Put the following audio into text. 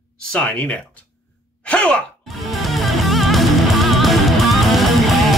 Signing out. Hooah!